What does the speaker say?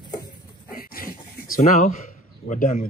So now we're done with.